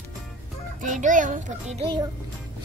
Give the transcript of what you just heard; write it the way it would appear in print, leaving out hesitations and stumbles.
Putri Duyung, Putri Duyung.